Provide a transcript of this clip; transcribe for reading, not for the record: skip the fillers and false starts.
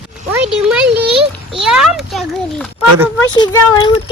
वैडी म्हणली या आमच्या घरी. पप्पा पशी जवळ होती.